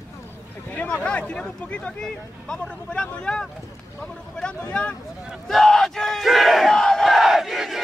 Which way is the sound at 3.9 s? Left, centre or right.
Centre.